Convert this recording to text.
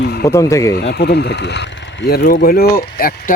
প্রথম থেকে? হ্যাঁ, প্রথম থেকে। এর রোগ হলো একটা।